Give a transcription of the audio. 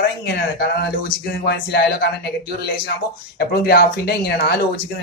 ഇങ്ങനെയാണ്. കാരണം ലോജിക്ക് നിങ്ങൾക്ക് മനസ്സിലായല്ലോ. കാരണം നെഗറ്റീവ് റിലേഷൻ ആകുമ്പോൾ എപ്പോഴും ഗ്രാഫിന്റെ ഇങ്ങനെയാണ്. ആ ലോജിക്ക്.